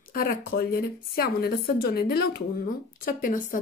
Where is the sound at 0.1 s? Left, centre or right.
Left.